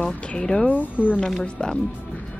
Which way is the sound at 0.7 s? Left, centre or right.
Left.